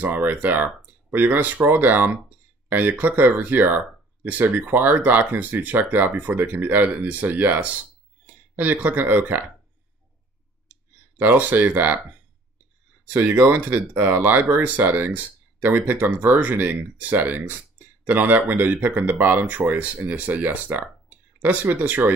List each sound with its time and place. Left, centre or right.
0.0 s speech: right
10.7 s clicking: right
13.0 s speech: right